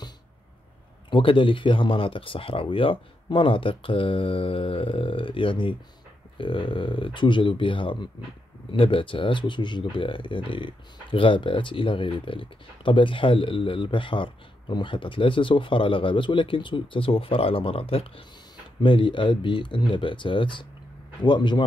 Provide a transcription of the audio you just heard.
وكذلك فيها مناطق صحراوية، مناطق يعني توجد بها نباتات وتوجد بها يعني غابات إلى غير ذلك. بطبيعة الحال البحار والمحيطات لا تتوفر على غابات، ولكن تتوفر على مناطق مليئة بالنباتات ومجموعة.